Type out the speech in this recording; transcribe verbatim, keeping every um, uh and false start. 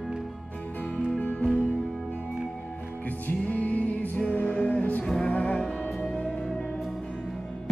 'Cause Jesus Christ.